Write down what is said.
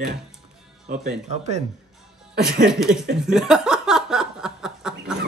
Yeah. Open. Open.